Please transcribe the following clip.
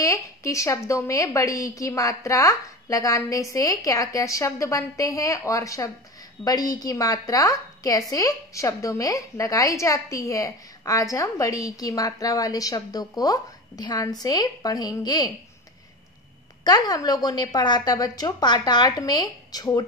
कि शब्दों में बड़ी ई की मात्रा लगाने से क्या क्या शब्द बनते हैं और शब्द बड़ी ई की मात्रा कैसे शब्दों में लगाई जाती है। आज हम बड़ी ई की मात्रा वाले शब्दों को ध्यान से पढ़ेंगे। कल हम लोगों ने पढ़ा था बच्चों पाठ 8 में छोटी।